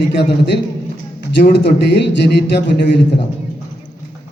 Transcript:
തൊട്ടത്തിൽ, Jude തൊട്ടിയിൽ, ജനീറ്റ പുന്നവേലിത്തടം.